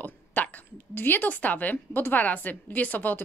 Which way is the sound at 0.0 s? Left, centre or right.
Left.